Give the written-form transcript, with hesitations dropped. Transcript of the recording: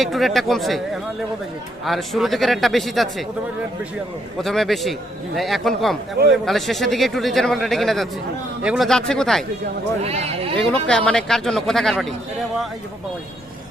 একটু রেটটা কমছে, আর শুরু থেকে রেটটা বেশি যাচ্ছে। প্রথমে বেশি, এখন কম। তাহলে শেষের দিকে একটু রিজনেবল রেটে কিনা যাচ্ছে। এগুলো যাচ্ছে কোথায়? এগুলো মানে কার জন্য, কোথাকার পার্টি?